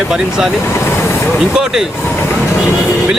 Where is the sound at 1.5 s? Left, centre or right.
Centre.